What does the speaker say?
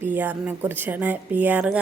PR-നെ കുറിച്ചാണ്. PR.